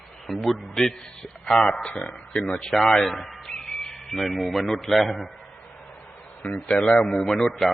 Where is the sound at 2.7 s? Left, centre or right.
Centre.